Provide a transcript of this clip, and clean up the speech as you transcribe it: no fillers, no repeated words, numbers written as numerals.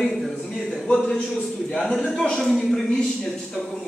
Розумієте? От для чого студія. А не для того, що мені приміщення чи там комусь.